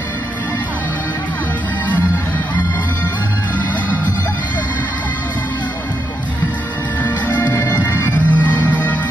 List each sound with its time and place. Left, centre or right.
7.0 s music: left
7.7 s bagpipes: left